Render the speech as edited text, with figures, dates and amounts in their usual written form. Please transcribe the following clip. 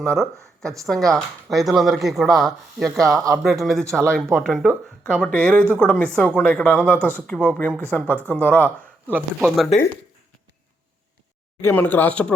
ఉన్నారు. ఖచ్చితంగా రైతులందరికీ కూడా ఈ యొక్క అప్డేట్ అనేది చాలా ఇంపార్టెంట్. కాబట్టి ఏ రైతు కూడా మిస్ అవ్వకుండా ఇక్కడ అన్నదాత సుఖీభవ పిఎం కిసాన్ పథకం ద్వారా లబ్ధి పొందండి. మనకు రాష్ట్ర